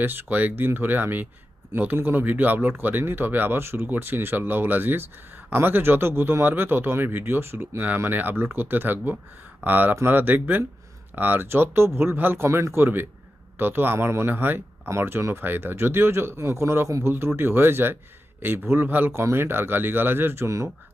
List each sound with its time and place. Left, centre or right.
0.0 s speech: right
14.8 s speech: right
19.1 s speech: right